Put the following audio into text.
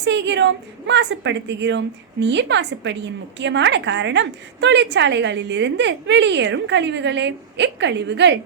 செய்கிறோம்? மாசுபடுத்துகிறோம். நீர் மாசுபடியின் முக்கியமான காரணம் தொழிற்சாலைகளிலிருந்து வெளியேறும் கழிவுகளே. இக்கழிவுகள்